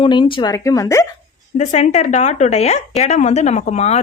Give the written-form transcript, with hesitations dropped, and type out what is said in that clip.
3 inch வரைக்கும் வந்து இந்த சென்டர் டாட்டுடைய இடம் வந்து நமக்கு மாறும்.